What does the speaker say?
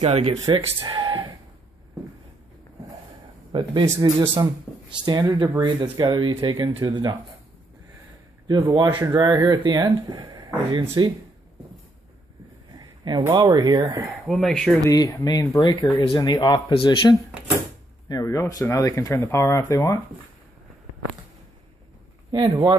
Got to get fixed. But basically just some standard debris that's got to be taken to the dump. Do have a washer and dryer here at the end, as you can see. And while we're here, we'll make sure the main breaker is in the off position. There we go. So now they can turn the power on if they want. And water.